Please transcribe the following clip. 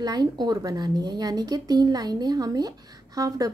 Line और बनानी है, यानी कि 3 लाइनें हमें हाफ डबल।